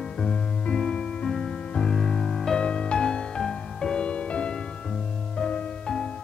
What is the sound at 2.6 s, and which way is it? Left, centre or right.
Music, left.